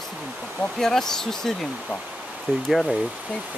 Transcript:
Popieras susirinko. Tai gerai. Taip.